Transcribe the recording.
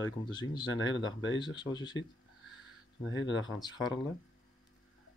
Leuk om te zien. Ze zijn de hele dag bezig, zoals je ziet. Ze zijn de hele dag aan het scharrelen.